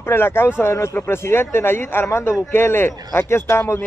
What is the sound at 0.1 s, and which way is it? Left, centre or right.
A man's voice, left.